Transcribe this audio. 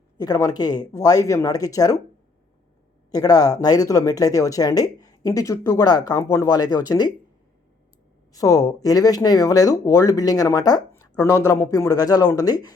ఇక్కడ మనకి వాయువ్యం నడకిచ్చారు. ఇక్కడ నైరుతిలో మెట్లు అయితే వచ్చాయండి. ఇంటి చుట్టూ కూడా కాంపౌండ్ వాల్ అయితే వచ్చింది. సో ఎలివేషన్ ఏమి ఇవ్వలేదు, ఓల్డ్ బిల్డింగ్ అనమాట. 233 గజాల్లో ఉంటుంది.